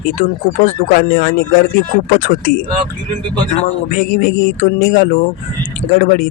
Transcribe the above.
इथून खूपच दुकाने आणि गर्दी खूपच होती. मग भेगी भेगी इथून निघालो गडबडीत.